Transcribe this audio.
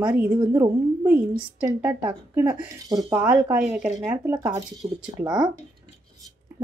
மாதிரி இது வந்து ரொம்ப இன்ஸ்டண்ட்டாக டக்குன்னு ஒரு பால் காய வைக்கிற நேரத்தில் காய்ச்சி குடிச்சிக்கலாம்.